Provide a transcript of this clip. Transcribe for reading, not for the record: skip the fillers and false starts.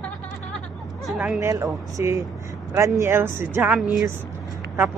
Si Nang Nel, oh, si Raniel, si Jamis. Tapos